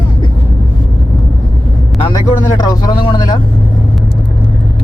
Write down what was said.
നന്ദയ്ക്ക് കൊണ്ടുവന്നില്ല, ട്രൗസറൊന്നും കൊണ്ടുവന്നില്ല.